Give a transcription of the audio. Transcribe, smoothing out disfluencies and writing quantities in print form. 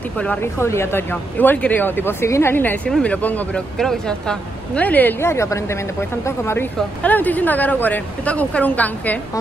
Tipo el barbijo obligatorio. Igual creo, tipo, si viene alguien a decirme me lo pongo, pero creo que ya está. No lee el diario aparentemente, porque están todos con barbijo. Ahora me estoy yendo a Caro Core, que tengo que buscar un canje.